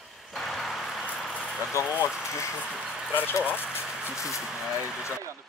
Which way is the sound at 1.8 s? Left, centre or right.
Left.